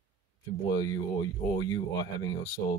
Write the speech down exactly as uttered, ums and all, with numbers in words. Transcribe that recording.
to boil you, or, or you are having your soul.